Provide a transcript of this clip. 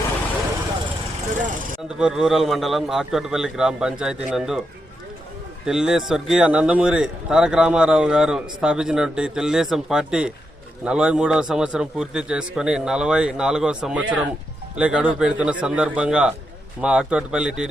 Anantapur rural మండలం ఆకుతోటపల్లి గ్రామ పంచాయతీ నందు తెలుగుదేశం స్వర్గీయ నందమూరి తారక రామారావు గారు స్థాపించినటువంటి తెలుగుదేశం పార్టీ 43వ సంవత్సరం పూర్తి చేసుకుని 44వ సంవత్సరం లేక అడుగు పెడుతున్న సందర్భంగా మా ఆకుతోటపల్లి.